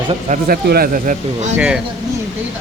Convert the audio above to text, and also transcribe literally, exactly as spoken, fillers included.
Satu-satu lah, satu-satu. Okey. Ni saya tak.